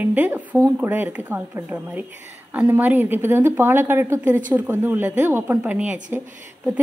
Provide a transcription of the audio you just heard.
2 phone கூட இருக்குது கால் பண்ணுற மாதிரி, அந்த மாதிரி இருக்குது. இப்போ இது வந்து பாலக்காடு டு திருச்சூருக்கு வந்து உள்ளது, ஓப்பன் பண்ணியாச்சு. இப்போ.